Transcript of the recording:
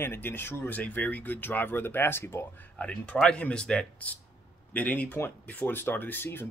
That Dennis Schroder is a very good driver of the basketball. I didn't pride him as that at any point before the start of the season.